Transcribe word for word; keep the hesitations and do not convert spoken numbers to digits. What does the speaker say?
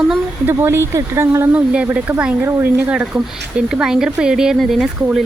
ഒന്നും ഇതുപോലെ ഈ കെട്ടിടങ്ങളൊന്നും ഇല്ല. ഇവിടെയൊക്കെ ഭയങ്കര ഒഴിഞ്ഞു കിടക്കും. എനിക്ക് ഭയങ്കര പേടിയായിരുന്നു ഇതിനെ സ്കൂളിൽ.